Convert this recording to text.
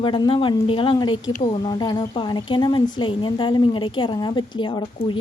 ഇവിടെ നിന്ന് വണ്ടികൾ അങ്ങടേക്ക് പോകുന്നതുകൊണ്ടാണ്. അപ്പോൾ ആനയ്ക്ക് തന്നെ മനസ്സിലായി ഇനി എന്തായാലും ഇങ്ങടേക്ക് ഇറങ്ങാൻ പറ്റില്ല, അവിടെ കുഴി.